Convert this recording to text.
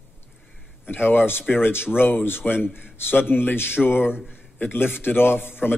And how our spirits rose when, suddenly sure, it lifted off from a